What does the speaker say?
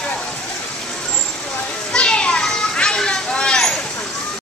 Yeah.